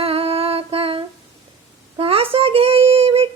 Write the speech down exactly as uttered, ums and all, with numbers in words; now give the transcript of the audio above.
घास घेई.